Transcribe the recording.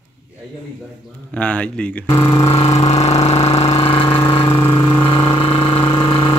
Aí já ligar demais. Ah, aí liga.